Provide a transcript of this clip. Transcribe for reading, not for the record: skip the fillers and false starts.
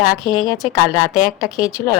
চা খেয়ে গেছে, কাল রাতে একটা খেয়েছিল। আর